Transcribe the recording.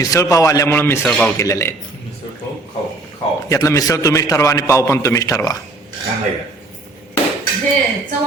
मिसळ पाव आल्यामुळे मिसळ पाव केलेले आहेत. मिसळ पाव खाओ खाओ. यातलं मिसळ तुम्हीच ठरवा आणि पाव पण तुम्हीच ठरवा. चांगला आहे. हे.